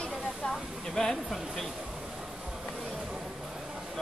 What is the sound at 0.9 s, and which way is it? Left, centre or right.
Speech, centre.